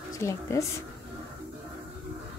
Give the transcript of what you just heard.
So like this.